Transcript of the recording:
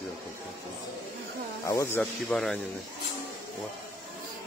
А вот задки баранины. Вот.